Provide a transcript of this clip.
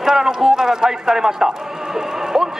からの降下が開始されました。本日。